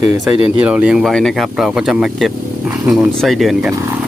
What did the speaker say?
คือไส้เดือนที่เราเลี้ยงไว้นะครับ เราก็จะมาเก็บมูลไส้เดือนกัน